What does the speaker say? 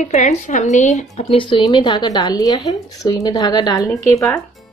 Friends, हमने अपनी सुई में धागा डाल लिया है। सुई में धागा डालने के बाद